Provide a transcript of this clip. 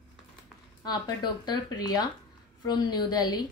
यहाँ पर doctor Priya from New Delhi.